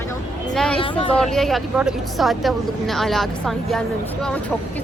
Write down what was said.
Neyse, Zorlu'ya geldik. Bu arada 3 saatte bulduk, ne alaka, sanki gelmemiş gibi ama çok.